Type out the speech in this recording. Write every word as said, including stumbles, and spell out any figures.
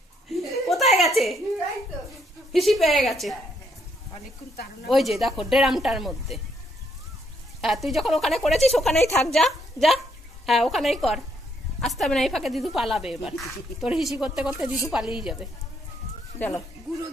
কোথায় গেছে? হিসি পেয়ে গেছে। ওই যে দেখো ড্রামটার মধ্যে। হ্যাঁ, তুই যখন ওখানে করেছিস ওখানেই থাক, যা যা, হ্যাঁ ওখানেই কর, আসতে হবে না। এই ফাঁকে দিদু পালাবে এবার, তোর হিসি করতে করতে দিদু পালিয়ে যাবে। চলো।